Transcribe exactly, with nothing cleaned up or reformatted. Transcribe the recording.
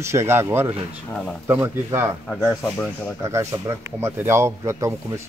Chegar agora, gente. Ah lá. Estamos aqui com a, A garça branca lá, com a garça branca com o material. Já estamos